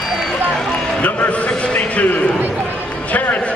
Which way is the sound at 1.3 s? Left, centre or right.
Left.